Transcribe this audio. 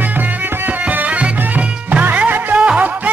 ناهي ڏوهه.